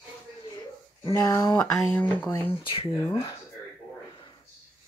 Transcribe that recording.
Now I am going to